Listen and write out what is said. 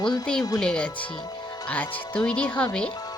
বলতেই ভুলে গেছি, আজ তৈরি হবে।